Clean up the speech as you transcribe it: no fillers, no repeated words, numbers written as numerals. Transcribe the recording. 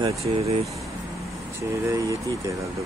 Çeyreğe 7 idi herhalde.